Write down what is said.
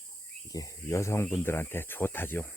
이게 여성분들한테 좋다죠.